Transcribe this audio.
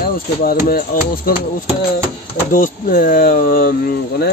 उसके बाद में और उसका दोस्त कौन है?